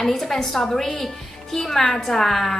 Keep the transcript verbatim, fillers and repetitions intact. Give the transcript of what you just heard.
อันนี้จะเป็นสตรอเบอรี่ที่มาจา